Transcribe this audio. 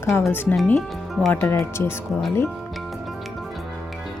కావలసినన్ని water add చేసుకోవాలి.